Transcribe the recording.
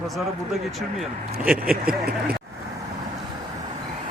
Pazarı burada geçirmeyelim.